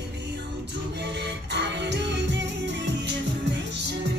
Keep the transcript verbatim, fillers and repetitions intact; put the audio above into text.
Baby, I'm doing it. I've been doing daily affirmation.